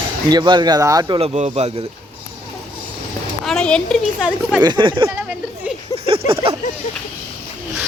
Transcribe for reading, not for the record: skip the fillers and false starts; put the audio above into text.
இங்கே பாருங்க, அது ஆட்டோவில் போக பார்க்குது. ஆனா என்ட்ரி ஃபீஸ் அதுக்கு 10 வந்துருச்சு.